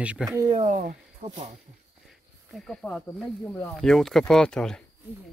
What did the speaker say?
Jó, kapáltam. Én kapáltam, meggyomláltam. Jót kapáltál? Igen.